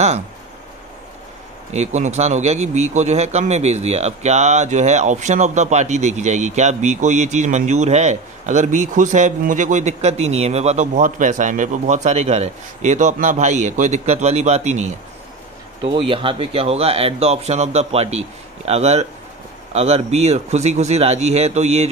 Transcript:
ना, ए को नुकसान हो गया कि बी को जो है कम में बेच दिया। अब क्या जो है option of the party देखी जाएगी, क्या बी को ये चीज़ मंजूर है। अगर बी खुश है, मुझे कोई दिक्कत ही नहीं है, मेरे पास तो बहुत पैसा है, मेरे पास बहुत सारे घर है, ये तो अपना भाई है, कोई दिक्कत वाली बात ही नहीं है। तो यहाँ पे क्या होगा, at the option of the party, अगर बी खुशी खुशी राजी है तो ये।